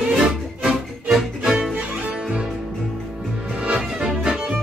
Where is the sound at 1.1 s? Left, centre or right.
Centre.